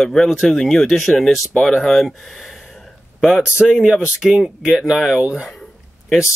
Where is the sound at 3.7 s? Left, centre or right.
Centre.